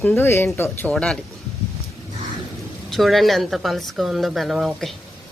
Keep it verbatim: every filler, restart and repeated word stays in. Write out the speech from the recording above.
ఉందో ఏంటో చూడాలి. చూడండి ఎంత పలుసుగా ఉందో బెల్లం ఆవకాయ.